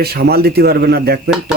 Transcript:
সামাল দিতে পারবে না, দেখবেন।